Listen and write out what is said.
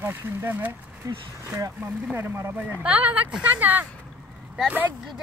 Kaçayım deme. Hiç şey yapmam, binerim arabaya giderim. Baba baksana. Ben.